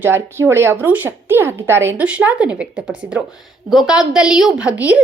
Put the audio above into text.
ಜಾರಕಿಹೊಳಿ ಅವರು ಶಕ್ತಿಯಾಗಿದ್ದಾರೆ ಎಂದು ಶ್ಲಾಘನೆ ವ್ಯಕ್ತಪಡಿಸಿದರು. ಗೋಕಾಕ್ದಲ್ಲಿಯೂ ಭಗೀರಥ.